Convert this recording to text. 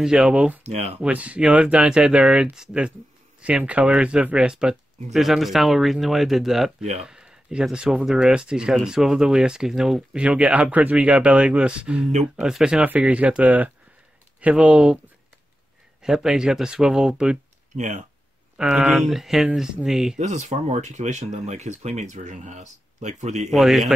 Elbow. Yeah. Which, you know, the downside there, it's the same color as the wrist, but there's understandable reason why I did that. Yeah. He's got the swivel the wrist. He's got the swivel the waist, because you don't get awkward when you got belly loose. Nope. Especially not figure. He's got the hivel hip, and he's got the swivel boot. Yeah. And hinge knee. This is far more articulation than like his Playmates version has. Like for the